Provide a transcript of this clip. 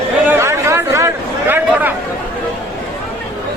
Guard, guard, guard, guard थोड़ा।